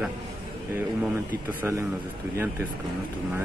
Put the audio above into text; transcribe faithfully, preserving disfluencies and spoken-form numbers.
Eh, un momentito salen los estudiantes con nuestros maestros.